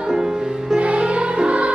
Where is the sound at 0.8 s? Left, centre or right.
Right.